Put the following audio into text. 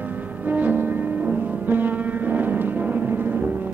(no speech)